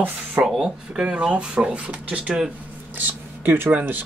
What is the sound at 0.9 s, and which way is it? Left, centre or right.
Speech, right.